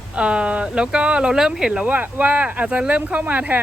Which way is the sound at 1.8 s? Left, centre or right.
Right.